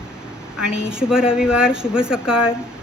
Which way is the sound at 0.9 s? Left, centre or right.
Centre.